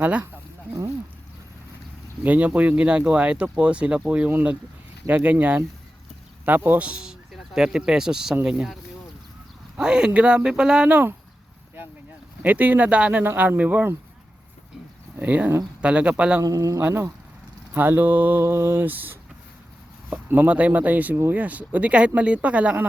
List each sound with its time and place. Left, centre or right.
0.0 s speech: centre
2.2 s speech: centre
12.4 s speech: right
15.2 s speech: right
16.4 s speech: right
17.7 s speech: right
18.4 s mantra: right
20.1 s speech: right